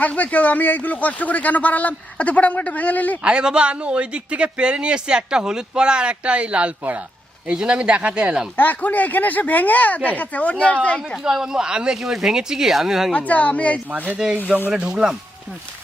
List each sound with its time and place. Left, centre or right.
0.0 s speech: left
3.2 s a man's voice: centre
8.5 s speech: left
11.2 s a man's voice: centre
13.1 s speech: left
14.2 s a man's voice: centre